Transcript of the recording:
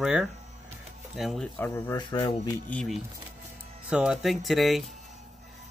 Rare, and our reverse rare will be Eevee. So I think today